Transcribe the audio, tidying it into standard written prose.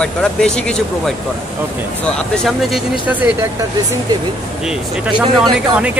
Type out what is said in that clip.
করা, বেশি কিছু প্রোভাইড করা। ওকে। সো আপনার সামনে যে জিনিসটা আছে এটা একটা ড্রেসিং টেবিল। জি, এটার সামনে অনেকে।